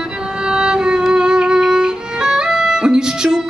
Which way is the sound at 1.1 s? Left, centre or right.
Right.